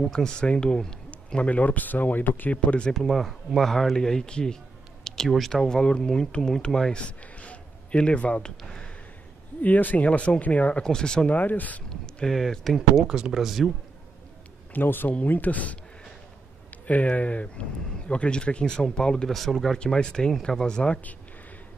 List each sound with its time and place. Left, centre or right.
0.0 s speech: centre
1.1 s speech: left
2.5 s speech: left
2.9 s speech: centre
5.0 s a sound: centre
5.3 s speech: centre
9.6 s speech: left
10.8 s speech: centre
11.3 s speech: left
12.3 s speech: centre
12.7 s speech: centre
14.7 s speech: left; by 19.2 s centre
19.2 s speech: centre
19.8 s speech: centre